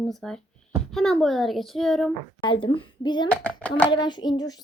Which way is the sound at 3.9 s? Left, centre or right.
Centre.